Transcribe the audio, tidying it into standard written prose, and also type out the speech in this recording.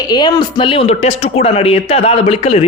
AIIMS ನಲ್ಲಿ ಒಂದು test ಕೂಡ ನಡೆಯುತ್ತೆ. ಅದಾದ ಬಳಿಕ.